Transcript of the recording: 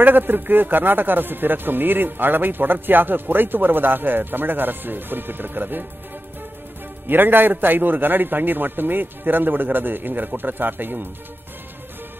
தமிழகத்திற்கு கர்நாடக அரசு திறக்கும் நீரின் அளவை தொடர்ச்சியாக குறைத்து வருவதாக தமிழக அரசு குறிப்பிட்டிருக்கிறது. 2500 கனஅடி தண்ணீர் மட்டுமே திறந்து விடுகிறது என்கிற குற்றச்சாட்டையும்.